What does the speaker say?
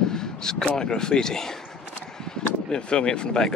Sky Graffiti. I've been filming it from the back.